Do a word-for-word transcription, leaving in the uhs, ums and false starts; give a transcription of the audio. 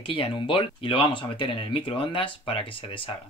En un bol y lo vamos a meter en el microondas para que se deshaga.